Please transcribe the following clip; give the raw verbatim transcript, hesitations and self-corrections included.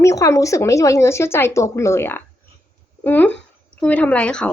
มีความรู้สึกไม่ไว้เนื้อเชื่อใจตัวคุณเลยอะ อืมคุณไปทำอะไรให้เขา